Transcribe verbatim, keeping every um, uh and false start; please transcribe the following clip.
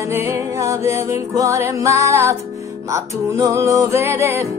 Avevo il cuore malato, ma tu non lo vedevi.